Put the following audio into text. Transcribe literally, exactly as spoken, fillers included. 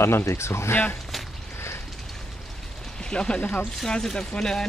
Anderen Weg suchen. Ja. Ich glaube, an der Hauptstraße da vorne.